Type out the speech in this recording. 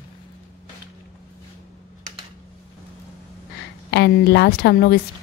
and last हम लोग इस